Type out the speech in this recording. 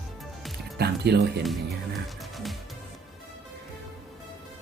ตามที่เราเห็นอย่างเงี้ยนะ